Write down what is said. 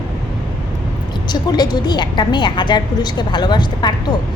ইচ্ছে করলে যদি একটা মেয়ে হাজার পুরুষকে ভালোবাসতে পারতো।